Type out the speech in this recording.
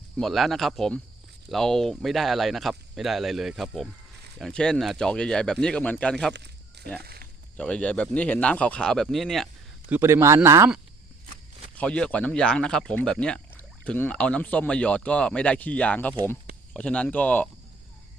หมดแล้วนะครับผมเราไม่ได้อะไรนะครับ ไม่ได้อะไรเลยครับผม อย่างเช่นจอกใหญ่ๆแบบนี้ก็เหมือนกันครับเนี่ย จอกใหญ่ๆแบบนี้เห็นน้ำขาวๆแบบนี้เนี่ยคือปริมาณน้ำ เขาเยอะกว่าน้ำยางนะครับ ผมแบบเนี้ยถึงเอาน้ำส้มมาหยอดก็ไม่ได้ขี้ยางครับผม เพราะฉะนั้นก็